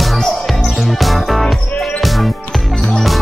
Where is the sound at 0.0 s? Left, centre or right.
Centre.